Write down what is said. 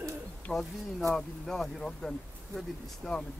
Razina billahi rabben ve bil İslam.